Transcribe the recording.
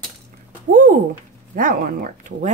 Woo! That one worked well.